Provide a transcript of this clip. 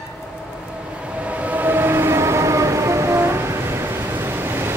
(no speech)